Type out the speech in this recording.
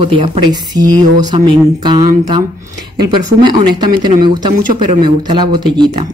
Botella preciosa, me encanta. El perfume honestamente no me gusta mucho, pero me gusta la botellita.